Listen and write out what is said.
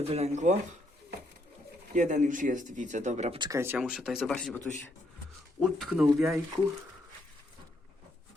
Wylęgło. Jeden już jest, widzę. Dobra, poczekajcie, ja muszę tutaj zobaczyć, bo tu się utknął w jajku.